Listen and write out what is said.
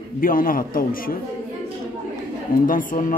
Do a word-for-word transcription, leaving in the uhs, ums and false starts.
Bir ana hatta oluşuyor. Ondan sonra.